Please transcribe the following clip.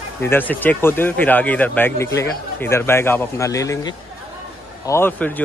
इधर से चेक होते हुए फिर आगे इधर बैग निकलेगा, इधर बैग आप अपना ले लेंगे और फिर जो।